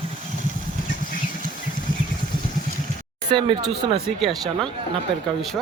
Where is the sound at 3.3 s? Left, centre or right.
Right.